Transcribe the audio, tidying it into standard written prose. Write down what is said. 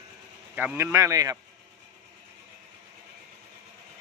กำเงินมากเลยครับ